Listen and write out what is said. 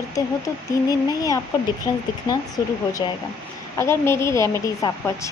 करते हो तो 3 दिन में ही आपको डिफरेंस दिखना शुरू हो जाएगा। अगर मेरी रेमेडीज़ आपको अच्छी